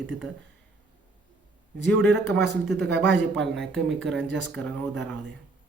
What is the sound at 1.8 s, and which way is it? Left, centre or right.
Speech, centre.